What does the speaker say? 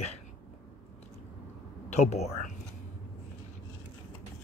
Tobor.